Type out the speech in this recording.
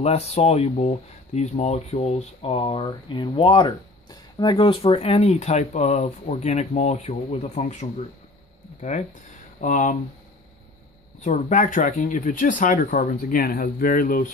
Less soluble these molecules are in water. And that goes for any type of organic molecule with a functional group. Okay? Sort of backtracking, if it's just hydrocarbons, again, it has very low